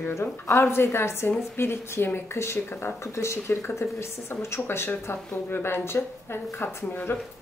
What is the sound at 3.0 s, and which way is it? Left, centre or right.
Speech, left.